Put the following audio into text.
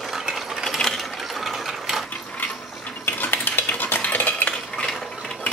(no speech)